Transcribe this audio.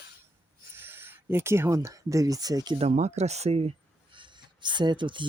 Які вон, дивіться, які дома красиві. Все тут є.